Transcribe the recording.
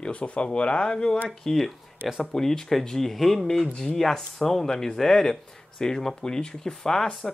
Eu sou favorável a que essa política de remediação da miséria seja uma política que faça